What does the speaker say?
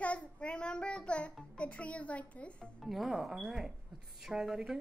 Because remember the tree is like this. No, all right. Let's try that again.